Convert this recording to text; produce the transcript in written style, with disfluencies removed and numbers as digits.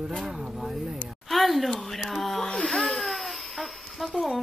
Brava, lei. Allora, ma come?